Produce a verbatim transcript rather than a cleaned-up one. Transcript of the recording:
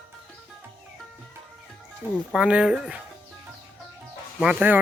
পানের মাথায়।